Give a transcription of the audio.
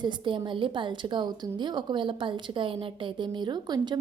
వేస్తే మళ్ళీ పల్చగా అవుతుంది. ఒకవేళ పల్చగా అయినట్టయితే మీరు కొంచెం